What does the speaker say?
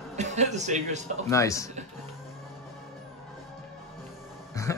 To save yourself. Nice.